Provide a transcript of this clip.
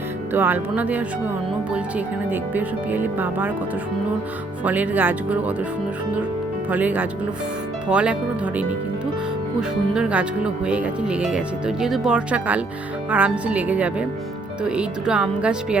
তো আলপনা দেওয়ার সময় অন্য বলছে, এখানে দেখবে এসো পিয়ালি, বাবার কত সুন্দর ফলের গাছগুলো, কত সুন্দর সুন্দর ফলের গাছগুলো, ফল এখনও ধরেনি কিন্তু খুব সুন্দর গাছগুলো হয়ে গেছে, লেগে গেছে। তো যেহেতু বর্ষাকাল আরামসে লেগে যাবে। তো এই দুটো আম গাছ।